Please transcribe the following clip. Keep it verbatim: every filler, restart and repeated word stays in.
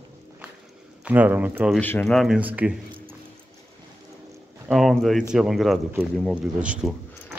Naravno, kao više namjenski, a onda i cijelom gradu koji bi mogli doći tu.